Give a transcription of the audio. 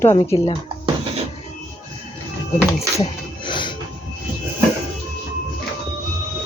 আমি কিনলাম। এসছে।